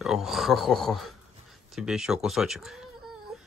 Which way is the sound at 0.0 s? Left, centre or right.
Centre.